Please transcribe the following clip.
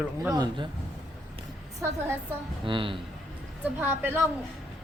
안 갔는데? 사서 했어. 응. จะพาไปล่อง